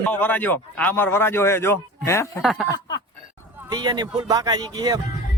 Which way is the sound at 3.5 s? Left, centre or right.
Centre.